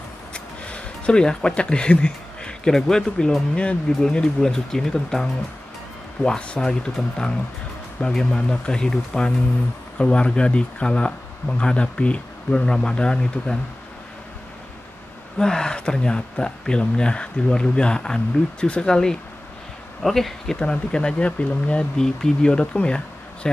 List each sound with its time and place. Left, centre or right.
0.3 s speech: centre
15.3 s speech: centre